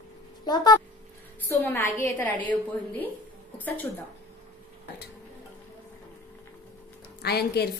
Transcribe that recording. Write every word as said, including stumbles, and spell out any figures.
లోప. సో మా మ్యాగీ అయితే రెడీ అయిపోయింది, ఒకసారి చూద్దాం. I'm care.